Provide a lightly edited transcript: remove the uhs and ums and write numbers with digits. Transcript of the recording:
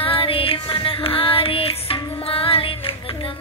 මනහාරි සුකුමාලි නුඹ.